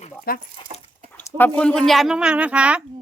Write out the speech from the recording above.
ขอบคุณคุณยายมากๆนะคะ